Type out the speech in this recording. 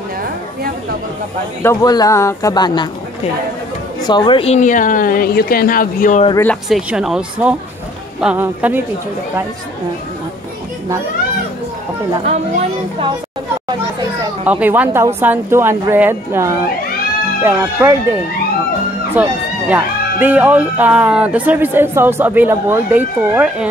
We have a double cabana. Double cabana. Okay. So we're in, you can have your relaxation also. Can we feature the price? Not, okay lang. 1,200. Okay, 1,200 per day. So, yeah. The service is also available, day tour and